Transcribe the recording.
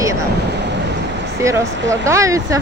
Всі розкладаються.